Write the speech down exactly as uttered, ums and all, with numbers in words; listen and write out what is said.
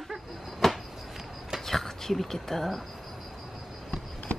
이야, 재밌겠다.